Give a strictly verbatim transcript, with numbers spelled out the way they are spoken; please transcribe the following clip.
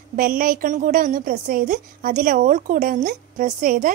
Bell icon കൂടെ ഒന്ന് press ചെയ്ത് അതിലെ ഓൾ കൂടെ ഒന്ന് പ്രസ് ചെയ്താൽ.